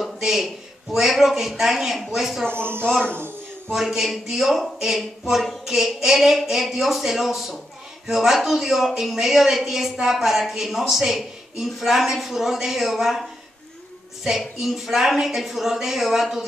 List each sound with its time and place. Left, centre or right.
0.2 s a woman's voice: centre
2.5 s speech: right
3.7 s a woman's voice: centre
14.6 s a woman's voice: centre